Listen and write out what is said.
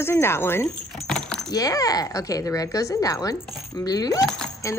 In that one. Yeah, okay, the red goes in that one. And